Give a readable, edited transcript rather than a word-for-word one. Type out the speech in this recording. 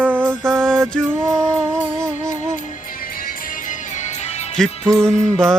가주오. 깊은.